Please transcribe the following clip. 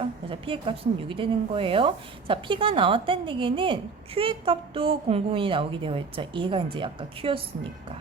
그래서 P의 값은 6이 되는 거예요. 자, P가 나왔다는 얘기는 Q의 값도 공공이 나오게 되어 있죠. 얘가 이제 아까 Q였으니까.